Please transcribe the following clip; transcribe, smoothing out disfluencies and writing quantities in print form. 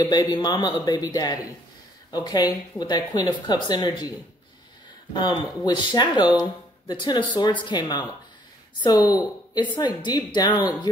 A baby mama, a baby daddy, okay? With that Queen of Cups energy. With Shadow, the Ten of Swords came out. So it's like deep down,